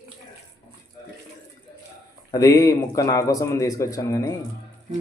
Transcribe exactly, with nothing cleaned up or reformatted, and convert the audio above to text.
అది ముక్క నా కోసం తీసుకొచ్చాను కానీ.